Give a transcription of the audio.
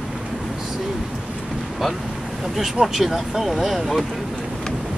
See. Pardon? I'm just watching that fella there. Isn't it?